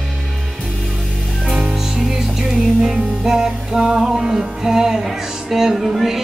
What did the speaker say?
She's dreaming back on the past every.